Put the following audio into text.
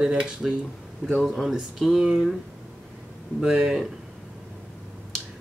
It actually goes on the skin, but